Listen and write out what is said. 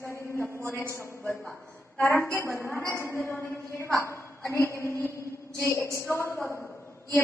The forest of Burma, કારણ કે બર્માના જંગલોને ખેડવા અને એમની જે એક્સપ્લોર કરવું એ.